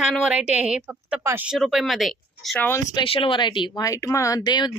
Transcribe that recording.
छान व्हरायटी आहे, फक्त 500 रुपयेमध्ये. Shravan special variety, व्हाईटमध्ये.